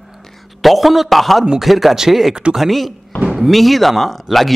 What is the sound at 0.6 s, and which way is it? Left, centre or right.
A man's voice, centre.